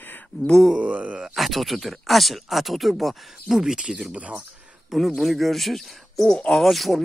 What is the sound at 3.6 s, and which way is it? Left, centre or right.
Speech, centre.